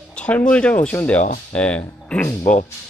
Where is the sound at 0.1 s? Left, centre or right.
Centre.